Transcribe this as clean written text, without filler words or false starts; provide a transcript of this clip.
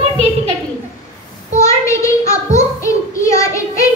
For chasing the dream. For making a book in year in.